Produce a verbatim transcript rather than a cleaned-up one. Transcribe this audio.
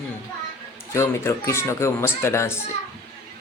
જો મિત્રો, કૃષ્ણનો કેવો મસ્ત ડાન્સ છે.